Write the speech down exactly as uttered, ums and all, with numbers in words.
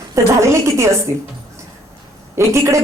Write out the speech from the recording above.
तर झालेले किती असतील? एकीकडे.